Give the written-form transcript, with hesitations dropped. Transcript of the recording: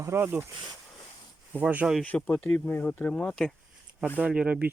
Винограду. Вважаю, що потрібно його тримати, а далі робіть.